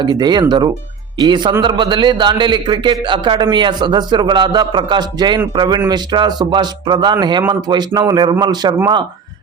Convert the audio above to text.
ಎಂದರು. ಈ ಸಂದರ್ಭದಲ್ಲಿ ದಾಂಡೇಲಿ ಕ್ರಿಕೆಟ್ ಅಕಾಡೆಮಿಯ ಸದಸ್ಯರುಗಳಾದ ಪ್ರಕಾಶ್ ಜೈನ್, ಪ್ರವೀಣ್ ಮಿಶ್ರಾ, ಸುಭಾಷ್ ಪ್ರಧಾನ್, ಹೇಮಂತ್ ವೈಷ್ಣವ್, ನಿರ್ಮಲ್ ಶರ್ಮಾ.